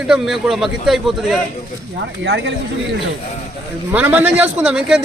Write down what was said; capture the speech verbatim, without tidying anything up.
మేము కూడా మాకు ఇస్తే అయిపోతుంది కదా. మనం మందం చేసుకుందాం, ఇంకేం.